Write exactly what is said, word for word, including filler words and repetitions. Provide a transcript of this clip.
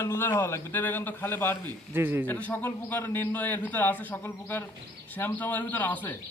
Loser হওয়া লাগবে, তবে এখন তো খালে বাড়বি। জি জি জি। এটা সকল প্রকার নির্ণয় এর ভিতরে আছে, সকল প্রকার শ্যামচামের ভিতরে আছে।